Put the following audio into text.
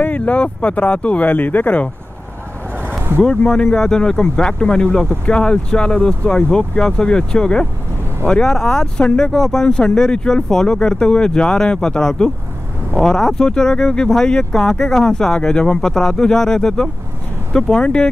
I love Patratu valley, देख रहे हो। Good morning guys and welcome back to my new vlog. तो क्या हाल चाल है दोस्तों, I hope कि आप सभी अच्छे हो गए। और यार आज संडे को अपन Sunday ritual follow करते हुए जा रहे हैं पतरातू। और आप सोच रहे हो कि भाई ये कहाँ के कहाँ से आ गए जब हम पतरातू जा रहे थे। तो पॉइंट ये।